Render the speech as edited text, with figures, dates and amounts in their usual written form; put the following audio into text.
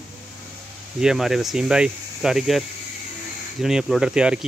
ये हमारे वसीम भाई कारीगर जिन्होंने ये अपलोडर तैयार किया।